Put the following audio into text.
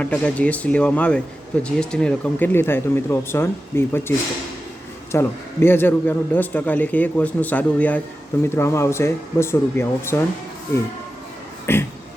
8% GST લેવામાં આવે તો જીએસટીની રકમ કેટલી થાય? તો મિત્રો, ઓપ્શન બી, 25. ચાલો, 2000 રૂપિયાનું 10% લેખે એક વર્ષનું સાદું વ્યાજ. તો મિત્રો, આમાં આવશે 200 રૂપિયા, ઓપ્શન એ.